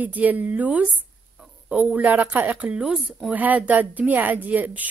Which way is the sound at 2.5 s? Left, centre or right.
Right.